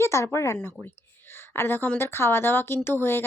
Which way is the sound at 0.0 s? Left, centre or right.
Left.